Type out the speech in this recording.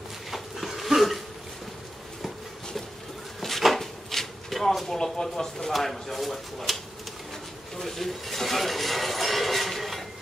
Kaasupullot voi tuoda sitten lähemmäs ja uudet tulee.